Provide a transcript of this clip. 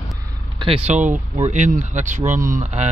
Okay, so we're in, let's run